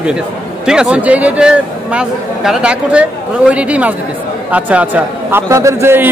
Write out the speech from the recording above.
ঠিক আছে, যে রেটে মাছ গাড়ি ডাক ওঠে ওই রেটেই মাছ দিতেছে। আচ্ছা আচ্ছা, আপনাদের যে এই